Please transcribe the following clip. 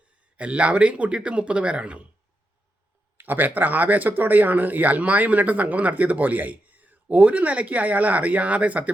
എല്ലാവരെയും കൂട്ടിയിട്ട് 30 പേരാണ്. അപ്പോൾ എത്ര ആവേശത്തോടെയാണ് ഈ അൽമായ മുന്നേറ്റ സംഗമം നടത്തിയത് പോലെയായി. ഒരു നിലയ്ക്ക് അയാൾ അറിയാതെ സത്യം.